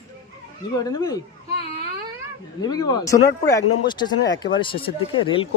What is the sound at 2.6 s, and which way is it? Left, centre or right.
Speech, centre.